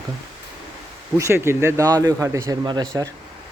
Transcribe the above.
Bu şekilde dağılıyor kardeşlerim araçlar.